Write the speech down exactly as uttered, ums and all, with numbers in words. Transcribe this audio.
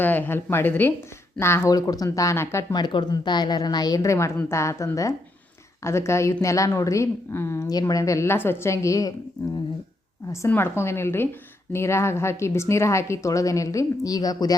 Help ಮಾಡಿದ್ರಿ. ನಾ ಹೋಳಿ ಕೊಡ್ತಂತ, ನಾ ಕಟ್ ಮಾಡಿ ಕೊಡ್ತಂತ, ಎಲ್ಲಾರ ನಾ ಏನರೇ ಮಾಡ್ತಂತ ಅಂತಂದು. ಅದಕ್ಕೆ ಇವನ್ನೆಲ್ಲ ನೋಡ್ರಿ ಏನು ಮಾಡ್ಯಾನ್ರಿ, ಎಲ್ಲ ಸ್ವಚ್ಛಂಗಿ ಹಸನ್ ಮಾಡ್ಕೊಂಡೇನಿಲ್ಲ ರೀ. ನೀರಾಗ ಹಾಕಿ ಬಿಸಿನೀರು ಹಾಕಿ ತೊಳೆದೇನಿಲ್ಲ ರೀ. ಈಗ ಕುದಿಯ.